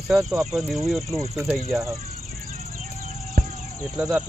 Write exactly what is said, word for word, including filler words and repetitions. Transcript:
છે તો આપણે દેવું એટલું ઓછું થઈ જાય. એટલે તો.